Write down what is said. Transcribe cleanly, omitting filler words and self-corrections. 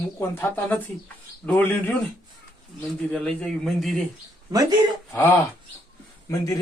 મૂકવાનું થતા નથી. ડોલી રહ્યું ને મંદિરે લઈ જવી, મંદિરે. મંદિરે? હા, મંદિરે.